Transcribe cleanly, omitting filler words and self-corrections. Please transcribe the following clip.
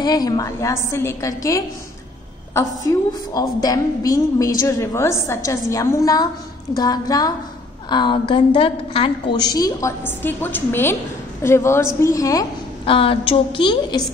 है हिमालय से लेकर के, a few of them being major rivers such as Yamuna, Ghaghara, Gandak and Koshi. और इसके कुछ मेन रिवर्स भी हैं जो कि इस।